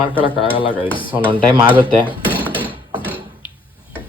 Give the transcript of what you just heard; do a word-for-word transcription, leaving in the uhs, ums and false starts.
ಮಾಡ್ಕೊಳಕ್ಕಾಗಲ್ಲ guys, ಒಂದೊಂದು time ಆಗುತ್ತೆ.